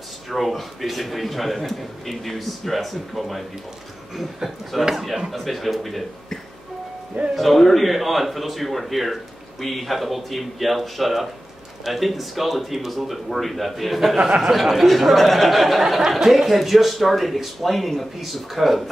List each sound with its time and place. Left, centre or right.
0.3 s a man's voice: centre
4.9 s a man's voice: centre
7.3 s a man's voice: centre
14.2 s speech: centre
14.5 s a man's voice: centre
16.0 s a man's voice: centre